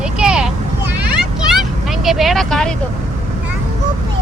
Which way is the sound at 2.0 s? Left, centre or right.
Centre.